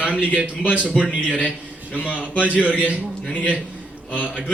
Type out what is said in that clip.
ಫ್ಯಾಮ್ಲಿಗೆ ತುಂಬ ಸಪೋರ್ಟ್ ನೀಡಿದ್ದಾರೆ. ನಮ್ಮ ಅಪ್ಪಾಜಿ ಅವ್ರಿಗೆ ನನಗೆ ಅಡ್ವೈಸ್.